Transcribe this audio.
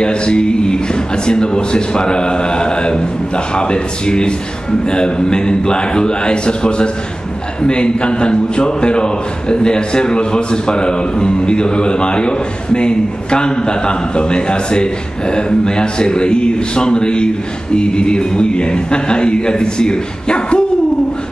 Así y haciendo voces para The Hobbit series, Men in Black, esas cosas me encantan mucho, pero de hacer las voces para un videojuego de Mario me encanta tanto, me hace reír, sonreír y vivir muy bien y a decir ¡Yahoo!